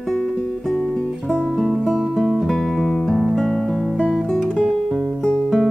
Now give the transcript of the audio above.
(no speech)